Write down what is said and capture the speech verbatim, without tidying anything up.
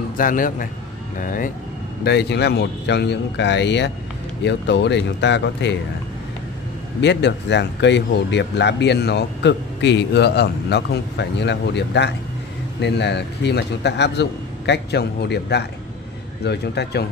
Ra nước này. Đấy, đây chính là một trong những cái yếu tố để chúng ta có thể biết được rằng cây hồ điệp lá biên nó cực kỳ ưa ẩm, nó không phải như là hồ điệp đại. Nên là khi mà chúng ta áp dụng cách trồng hồ điệp đại rồi chúng ta trồng.